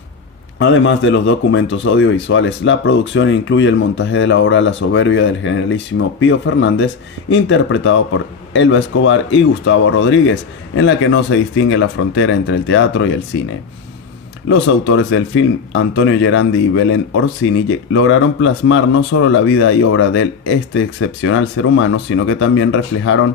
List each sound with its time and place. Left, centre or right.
0.6 s speech: left
14.5 s speech: left